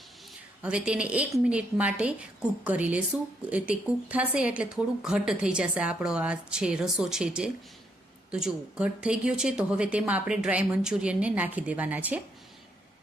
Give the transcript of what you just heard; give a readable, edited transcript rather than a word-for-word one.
હવે તેને 1 મિનિટ માટે કૂક કરી લેશું. તે કૂક થશે એટલે થોડું ઘટ થઈ જશે આપણો આ છે રસો છે જે. તો જો, ઘટ થઈ ગયો છે, તો હવે તેમાં આપણે ડ્રાય મંચુરિયનને નાખી દેવાના છે.